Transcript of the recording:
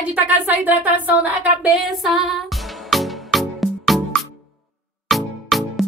De tacar essa hidratação na cabeça.